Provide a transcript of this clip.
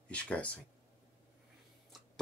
Esquecem.